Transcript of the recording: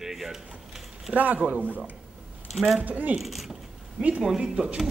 Rágalom, uram, mert nincs. Mit mond itt a csúf?